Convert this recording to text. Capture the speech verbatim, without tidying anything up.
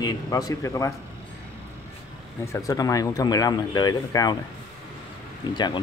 Nghìn bao ship cho các bác. Đây, sản xuất năm hai không một lăm này, đời rất là cao này. Tình trạng còn.